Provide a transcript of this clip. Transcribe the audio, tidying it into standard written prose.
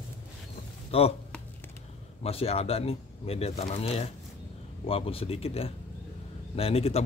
Tuh, masih ada nih media tanamnya ya, walaupun sedikit ya. Nah, ini kita